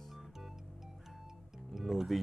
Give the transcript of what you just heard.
Nudillo.